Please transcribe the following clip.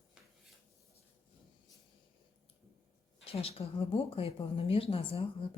Чашка глибока і повномірна заглиблена.